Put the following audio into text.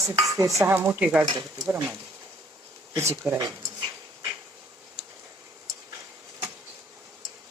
ते 6 मोठे गाजर होते बरं माझे, त्याची करायला.